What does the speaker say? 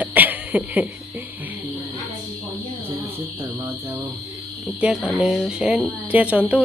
Cia kom nws seb cia tsaus ntuj.